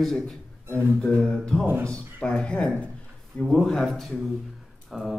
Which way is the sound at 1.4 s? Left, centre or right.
Centre.